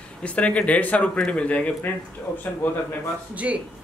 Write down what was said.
इस तरह के ढेर सारे प्रिंट मिल जाएंगे, प्रिंट ऑप्शन बहुत है अपने पास। जी।